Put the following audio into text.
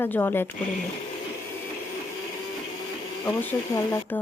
জল অ্যাড করে নিই। অবশ্যই খেয়াল রাখতে।